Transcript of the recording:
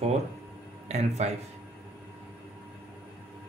4 and 5.